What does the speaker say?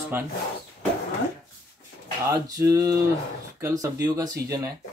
आज कल सर्दियों का सीजन है।